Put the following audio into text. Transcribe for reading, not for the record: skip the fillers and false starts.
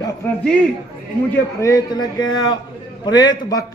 Doctor जी, मुझे प्रेत लग गया। प्रेत।